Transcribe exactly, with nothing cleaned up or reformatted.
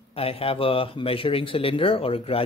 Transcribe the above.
I have a measuring cylinder or a graduated.